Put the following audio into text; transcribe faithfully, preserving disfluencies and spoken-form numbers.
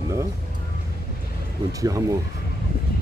Ne? Und hier haben wir